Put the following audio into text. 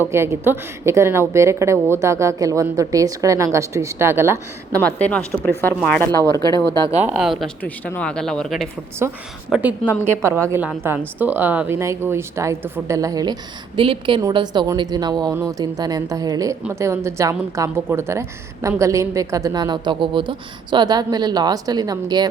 Okay ಆಗಿತ್ತು. ಯಾಕಂದರೆ ನಾವು ಬೇರೆ ಕಡೆ ಹೋದಾಗ ಕೆಲವೊಂದು ಟೇಸ್ಟ್ಗಳೇ ನಂಗೆ ಅಷ್ಟು ಇಷ್ಟ ಆಗಲ್ಲ. ನಮ್ಮ ಅತ್ತೆನೂ ಅಷ್ಟು ಪ್ರಿಫರ್ ಮಾಡಲ್ಲ ಹೊರ್ಗಡೆ ಹೋದಾಗ, ಅವ್ರಿಗೆ ಅಷ್ಟು ಇಷ್ಟನೂ ಆಗಲ್ಲ ಹೊರ್ಗಡೆ ಫುಡ್ಸು. ಬಟ್ ಇದು ನಮಗೆ ಪರವಾಗಿಲ್ಲ ಅಂತ ಅನಿಸ್ತು. ವಿನಯ್ಗೂ ಇಷ್ಟ ಆಯಿತು ಫುಡ್ಡೆಲ್ಲ ಹೇಳಿ. ದಿಲೀಪ್ಗೆ ನೂಡಲ್ಸ್ ತೊಗೊಂಡಿದ್ವಿ ನಾವು, ಅವನು ತಿಂತಾನೆ ಅಂತ ಹೇಳಿ. ಮತ್ತು ಒಂದು ಜಾಮೂನ್ ಕಾಂಬೋ ಕೊಡ್ತಾರೆ, ನಮ್ಗೆ ಅಲ್ಲಿ ಏನು ಬೇಕು ಅದನ್ನು ನಾವು ತೊಗೋಬೋದು. ಸೊ ಅದಾದಮೇಲೆ ಲಾಸ್ಟಲ್ಲಿ ನಮಗೆ.